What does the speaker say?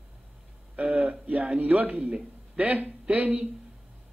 يعني لوجه الله. ده تاني.